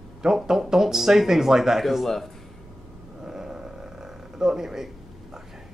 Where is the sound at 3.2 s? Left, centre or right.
Centre.